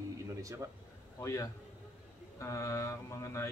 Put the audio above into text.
Indonesia, Pak? Oh iya, mengenai